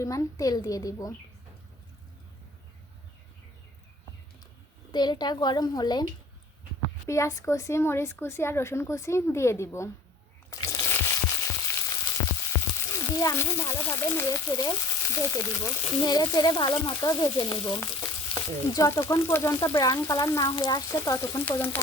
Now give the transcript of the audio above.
পরিমাণ তেল দিয়ে দিব। তেলটা গরম হলে পেঁয়াজ কুচি, মরিচ কুচি আর রসুন কুচি দিয়ে দিব। দিয়ে আমি ভালোভাবে নেড়ে চেড়ে ভেজে দিব। নেড়ে চেড়ে ভালো মতো ভেজে নিব। যতক্ষণ পর্যন্ত ব্রাউন কালার না হয়ে আসছে ততক্ষণ পর্যন্ত।